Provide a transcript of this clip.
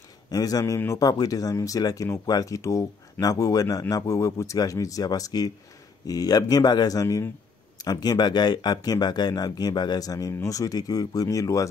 Enben zanmi m, nou pap rete zanmi m, se la ke nou pral kite w, n ap rewè nan, n ap rewè pou tiraj midi a paske ap gen bagay zanmi m, ap gen bagay, ap gen bagay, n ap gen bagay zanmi m. Nou swete ke premye lo a.